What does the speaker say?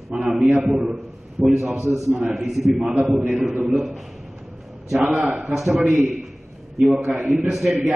మన Miyapur police officers, మన DCP Madhapur నేతృత్వంలో చాలా కష్టపడి ఈ యొక్క ఇంటర్స్టేట్.